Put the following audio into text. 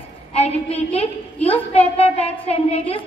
I repeat it, use paper bags and reduce.